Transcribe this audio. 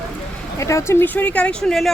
এটা হচ্ছে মিশরি কালেকশন রেলওয়ে।